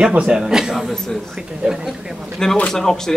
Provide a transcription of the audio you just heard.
På scenen. Ja, precis. Nej, men och sen också.